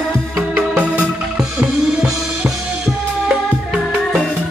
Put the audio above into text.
(no speech)